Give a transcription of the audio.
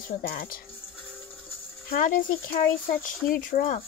With that. How does he carry such huge rocks?